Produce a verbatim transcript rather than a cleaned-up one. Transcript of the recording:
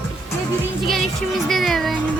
Ve birinci gelişimizde de ben.